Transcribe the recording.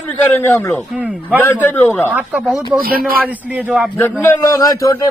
भी करेंगे हम लोग, जैसे भी होगा। आपका बहुत बहुत धन्यवाद इसलिए जो आप जितने लोग हैं छोटे।